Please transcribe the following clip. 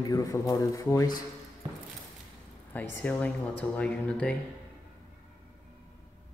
Beautiful hardwood floors, high ceiling, lots of light during the day.